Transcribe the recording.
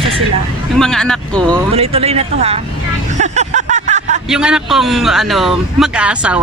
Sila. Yung mga anak ko. Tuloy-tuloy na to ha. Yung anak kong ano, mag-aasawa.